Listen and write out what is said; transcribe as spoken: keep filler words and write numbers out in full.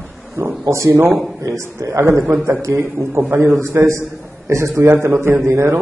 ¿No? O si no, este, hagan de cuenta que un compañero de ustedes es estudiante, no tiene dinero.